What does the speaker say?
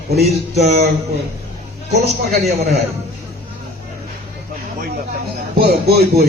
উনি কলস মার্কা নিয়ে মনে হয় বই।